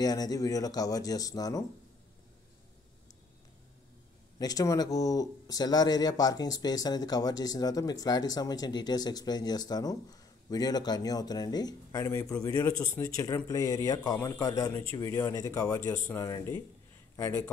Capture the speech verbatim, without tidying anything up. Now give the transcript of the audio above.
అనేది వీడియోలో కవర్ చేస్తున్నాను. నెక్స్ట్ మనకు cellar area, parking space అనేది కవర్ చేసిన తర్వాత మీకు ఫ్లాట్కి సంబంధించిన డీటెయిల్స్ ఎక్స్ప్లెయిన్ చేస్తాను. వీడియోలో కంటిన్యూ అవుతుందండి. అండ్ మేము ఇప్పుడు వీడియోలో చూస్తుంది children play area common corridor నుంచి వీడియో అనేది కవర్ చేస్తున్నానండి. అండ్.